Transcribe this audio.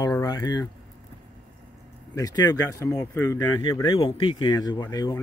Right here. They still got some more food down here, but they want pecans is what they want.